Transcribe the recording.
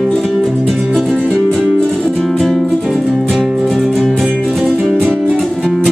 (no speech)